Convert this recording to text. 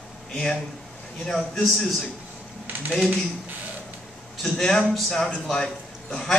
And, you know, this is maybe to them sounded like the